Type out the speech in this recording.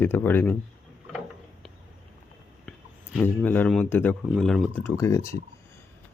দিতে পারিনি। এই মেলার মধ্যে দেখো, মেলার মধ্যে ঢুকে গেছি।